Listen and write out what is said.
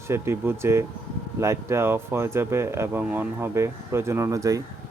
সেটি বুঝে লাইটটা অফ হয়ে যাবে এবং অন হবে প্রয়োজন অনুযায়ী।